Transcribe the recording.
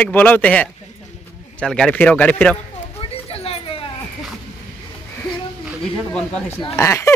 बोलावते है। चल गाडी फिरव, गाडी फिरव। व्हिडिओ बंद कर।